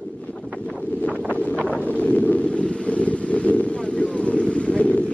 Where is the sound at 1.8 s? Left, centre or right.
Left.